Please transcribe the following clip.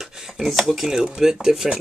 And he's looking a little bit different.